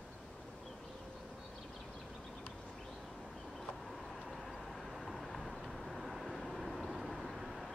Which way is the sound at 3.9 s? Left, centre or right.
Centre.